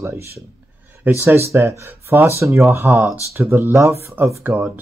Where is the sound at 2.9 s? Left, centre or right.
Right.